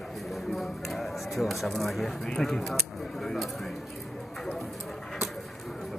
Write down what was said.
It's 207 right here. Thank you.